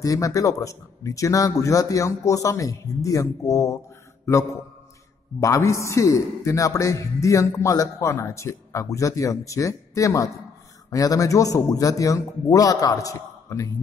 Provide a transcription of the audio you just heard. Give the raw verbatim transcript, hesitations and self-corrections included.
તેમાં પેલો પ્રશ્ન, નીચેના ગુજરાતી અંકો સામે હિન્દી અંકો લખો. બાવીસ છે તેને આપણે હિન્દી અંકમાં લખવાના છે. આ ગુજરાતી અંક છે તેમાંથી અહીંયા તમે જોશો ગુજરાતી અંક ગોળાકાર છે અને.